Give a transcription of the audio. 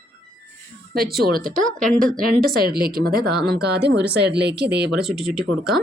വെച്ച് കൊടുത്തിട്ട് രണ്ട് സൈഡിലേക്കും, അതായത് നമുക്ക് ആദ്യം ഒരു സൈഡിലേക്ക് ഇതേപോലെ ചുറ്റി ചുറ്റി കൊടുക്കാം.